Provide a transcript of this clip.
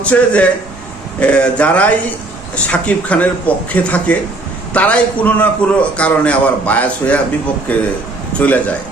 হচ্ছে যে যারাই শাকিব খানের পক্ষে থাকে তারাই কোনো না কোনো কারণে আবার বায়াস হয়ে বিপক্ষে চলে যায়।